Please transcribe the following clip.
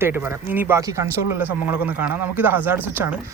ആയിട്ട് പറയാം. ഇനി ബാക്കി കൺസോളിലുള്ള സംഭവങ്ങളൊക്കെ ഒന്ന് കാണാം. നമുക്കിത് ഹസാർഡ് സ്വിച്ചാണ്.